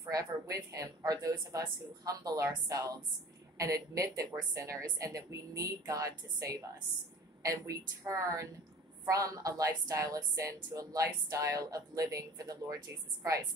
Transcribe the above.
Forever with him are those of us who humble ourselves and admit that we're sinners and that we need God to save us. And we turn from a lifestyle of sin to a lifestyle of living for the Lord Jesus Christ.